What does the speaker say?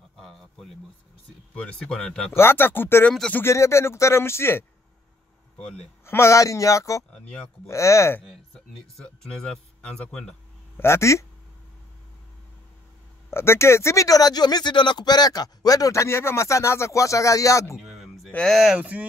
Ah, pole boss. Pole, sikuwa nataka. Hata kuteremsha, si ungeniambia nikuteremshie. Pole. Ama gari ni yako? Ah, ni yako boss. Eh. Tunaweza anza kwenda? Ati? Teke, si mimi ndio najua, mimi si ndio nakupeleka. Wewe ndio utaniambia masaa naanza kuwasha gari yangu. Ni wewe mzee. Eh, usi.